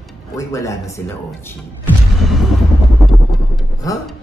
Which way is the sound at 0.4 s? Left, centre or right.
Centre.